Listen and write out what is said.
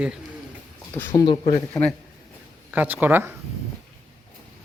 কত সুন্দর করে এখানে কাজ করা।